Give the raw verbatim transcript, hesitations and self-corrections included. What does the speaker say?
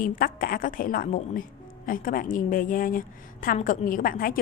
Tất cả các thể loại mụn này. Đây, các bạn nhìn bề da nha, thâm cực nhiều các bạn thấy chưa?